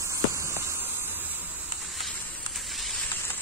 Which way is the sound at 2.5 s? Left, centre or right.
Centre.